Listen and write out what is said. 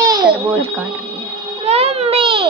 तरबूज काट रही है। मम्मी।